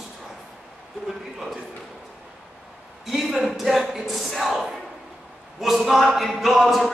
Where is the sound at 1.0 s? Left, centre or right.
Centre.